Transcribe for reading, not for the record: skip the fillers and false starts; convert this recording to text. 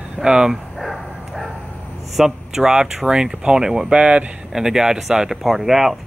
Some drivetrain component went bad and the guy decided to part it out.